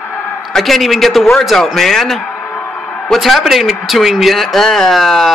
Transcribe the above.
I can't even get the words out, man. What's happening to me?